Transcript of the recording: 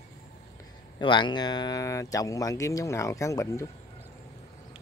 Các bạn trồng bạn kiếm giống nào kháng bệnh chút.